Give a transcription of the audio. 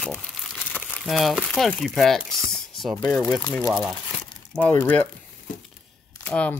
Now, quite a few packs, so bear with me while we rip.